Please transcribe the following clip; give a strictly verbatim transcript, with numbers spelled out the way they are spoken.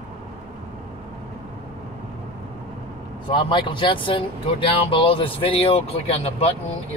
So I'm Michael Jensen. Go down below this video, click on the button.